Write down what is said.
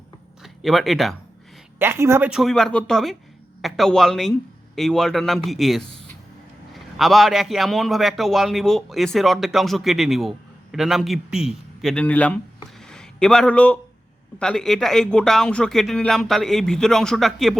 এবার এটা একইভাবে ছবি বার করতে হবে। একটা ওয়াল নেই, এই ওয়ালটার নাম কি? এস। আবার একই এমনভাবে একটা ওয়াল নিব, এসের অর্ধেকটা অংশ কেটে নিব, এটার নাম কি? পি, কেটে নিলাম। এবার হলো তাহলে এটা এই গোটা অংশ কেটে নিলাম, তাহলে এই ভিতরের অংশটা কে?